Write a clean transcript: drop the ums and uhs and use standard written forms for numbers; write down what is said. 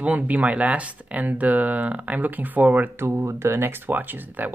It won't be my last, and I'm looking forward to the next watches that I will.